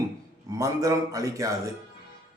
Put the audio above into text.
மந்திரம் அளிக்காது.